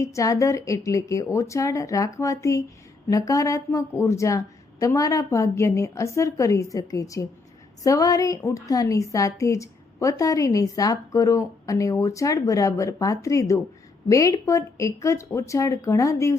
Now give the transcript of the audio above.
ચાદર એટલે કે ઓછાડ રાખવાથી નકારાત્મક ઉર્જા તમારા ભાગ્યને અસર કરી શકે છે. સવારે ઉઠતાની સાથે જ પથારીને સાફ કરો અને ઓછાડ બરાબર પાથરી દો. બેડ પર એક જ ઓછાડ ઘણા દિવસ.